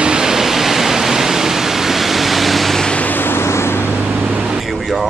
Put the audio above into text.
Here we are.